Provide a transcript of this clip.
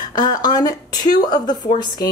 On 2 of the 4 skeins.